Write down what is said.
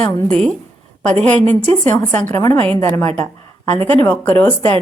ఉంది. 17 నుంచి సింహ సంక్రమణం అయిందనమాట. అందుకని ఒక్కరోజు తేడా.